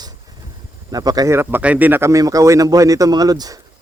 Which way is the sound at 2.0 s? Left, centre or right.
Right.